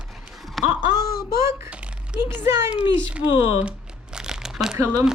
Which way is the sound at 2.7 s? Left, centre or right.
Right.